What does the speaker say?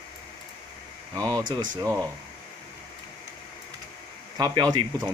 然后这个时候，它标题不同。